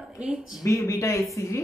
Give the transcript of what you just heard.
Beta HCG।